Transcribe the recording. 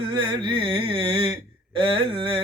Elleri, elleri.